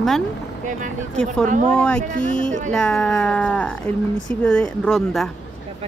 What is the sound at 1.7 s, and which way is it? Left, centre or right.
Speech, centre.